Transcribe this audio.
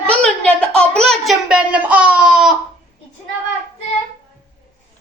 Bulun yani ablacım benim aa. İçine baktım.